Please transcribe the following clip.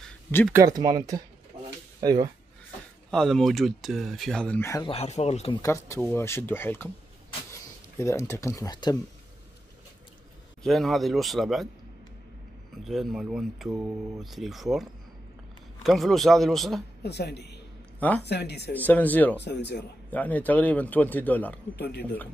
جيب كارت مال انت. أيوه، هذا موجود في هذا المحل، راح ارفق لكم كارت وشدوا حيلكم إذا انت كنت مهتم. زين، هذه الوصلة بعد، زين، مال 1 2 3 4. كم فلوس هذه الوصلة؟ 70. ها؟ 70 70. 70. 70. يعني تقريبا 20 دولار. 20 دولار.